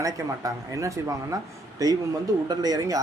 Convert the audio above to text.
நினைக்க மாட்டாங்க. என்ன செய்வாங்கன்னா, தெய்வம் வந்து உடலில் இறங்கி.